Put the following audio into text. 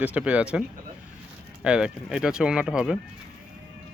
ড্রেসটা পেয়ে যাচ্ছেন। এই দেখেন, এটা হচ্ছে ওড়নাটা হবে।